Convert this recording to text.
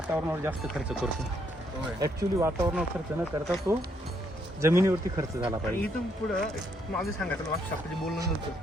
वातावरणावर जास्त खर्च करतो. ॲक्च्युली वातावरणावर खर्च न करता तो जमिनीवरती खर्च झाला पाहिजे. आणि इथून पुढं माझं सांगायचं, मागच्या आपलं जे बोलणं होतं.